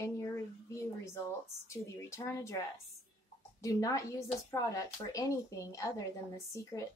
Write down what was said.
And your review results to the return address. Do not use this product for anything other than the secret.